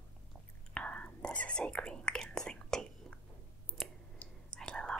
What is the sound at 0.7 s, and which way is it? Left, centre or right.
Whispering, centre.